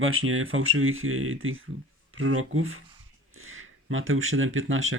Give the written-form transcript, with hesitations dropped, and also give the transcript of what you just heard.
Właśnie fałszywych tych proroków. Mateusz 7,15.